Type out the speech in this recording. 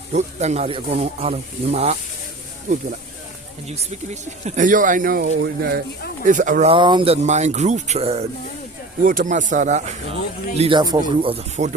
တို့သံဃာတွေအကုန်လုံးအားလုံးမြန်မာတို့ပြောလိုက်။ Can you speak English? Yo, I know. It's around that my group, Uttamasara, leader for group of the photo.